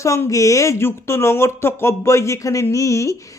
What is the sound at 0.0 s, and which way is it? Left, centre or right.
Speech, left.